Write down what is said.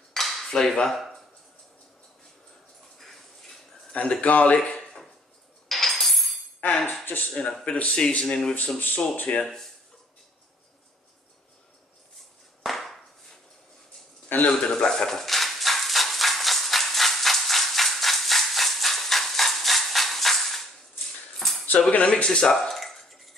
Flavour and the garlic, and just a bit of seasoning with some salt here and a little bit of black pepper. So we're going to mix this up.